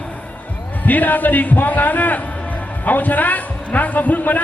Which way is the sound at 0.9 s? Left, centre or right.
Left.